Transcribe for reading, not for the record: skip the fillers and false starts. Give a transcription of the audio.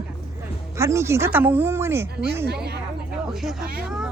ผัดหมี่กินกับตำบักหุ่งมื้อนี่อุ้ยโอเคค่ะพี่น้อง